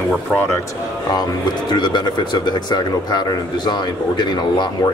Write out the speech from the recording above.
Product through the benefits of the hexagonal pattern and design, but we're getting a lot more